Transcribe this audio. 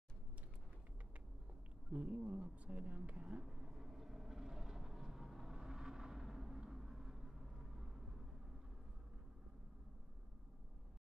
You little upside down cat.